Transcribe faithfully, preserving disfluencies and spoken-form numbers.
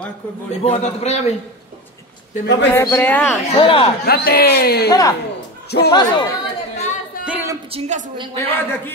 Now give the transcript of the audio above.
Y vos andate por allá, ve. Te me vas por allá. ¡Fuera! ¡Date! ¡Fuera! ¡Paso! Tírenle un chingazo. Te vas de aquí.